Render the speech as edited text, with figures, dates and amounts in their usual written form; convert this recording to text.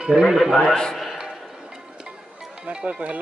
करेंगे पास।